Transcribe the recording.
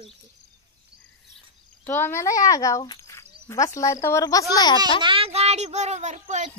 टोम्याला या गाव बसलाय तर वर बसलाय आता. ना गाडी बरोबर पळतो.